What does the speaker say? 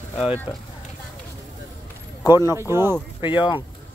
Ito. Kono ku, Kayong.